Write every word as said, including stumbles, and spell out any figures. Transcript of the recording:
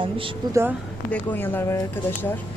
Gelmiş. Burada begonyalar var arkadaşlar.